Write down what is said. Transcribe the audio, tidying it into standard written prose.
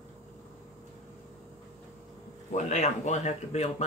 One day I'm going to have to build my